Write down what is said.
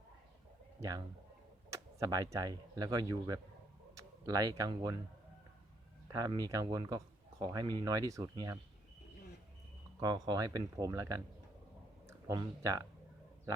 อย่าง สบายใจแล้วก็อยู่แบบ ไร้กังวล ถ้ามีกังวลก็ขอให้มีน้อยที่สุดเนี่ยครับ ก็ขอให้เป็นผมแล้วกัน ผมจะ